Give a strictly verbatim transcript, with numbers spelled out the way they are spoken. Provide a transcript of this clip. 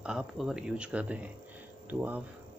आप अगर यूज कर रहे हैं तो आप।